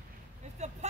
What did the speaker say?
It's the